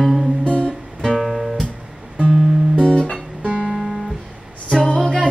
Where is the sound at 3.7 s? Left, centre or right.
Centre.